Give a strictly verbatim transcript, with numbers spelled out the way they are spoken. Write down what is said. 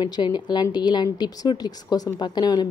చేయండి. అలాంటి ఇలాంటి టిప్స్ ట్రిక్స్ కోసం పక్కనే ఉన్న.